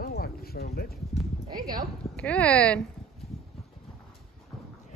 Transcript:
I like the son of a bitch. There you go. Good.